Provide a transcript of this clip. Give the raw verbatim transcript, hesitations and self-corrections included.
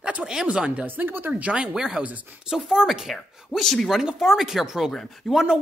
That's what Amazon does. Think about their giant warehouses. So pharmacare. We should be running a pharmacare program. You wanna know